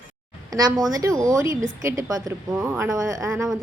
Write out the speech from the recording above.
நம்ம வந்துட்டு Oreo biscuit பார்த்துருப்போம். ஆனால்.